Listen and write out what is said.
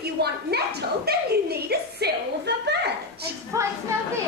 You want metal, then you need a silver birch. And to fight smell.